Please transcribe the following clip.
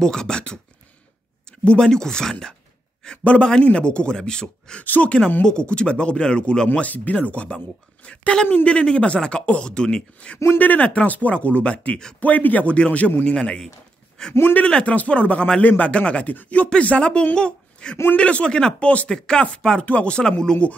Mboka bato bobandi kovanda, balobaka nini na bokoko na biso? Soki na mboka okuti bato bakobina na lokolo ya mwasi, bina lokwa bango. Tala mindele ndenge bazalaka ordonné. Mundele na transport akoloba te mpo ayebiki ya kodéranger moninga na ye. Mundele na transport alobaka malemba, agangaka te. Yo mpe zala bongo. Mundele soki ake na poste, CAF, partout akosala molongo.